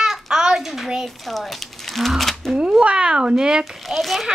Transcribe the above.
All the whistles. Wow, Nick.